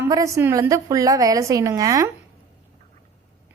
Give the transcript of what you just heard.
நவரசம்லேருந்து ஃபுல்லாக வேலை செய்யணுங்க.